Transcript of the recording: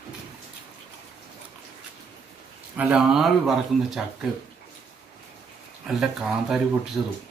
നല്ല ആവി പറക്കുന്ന ചക്ക, നല്ല കാന്താരി പൊട്ടിച്ചതും.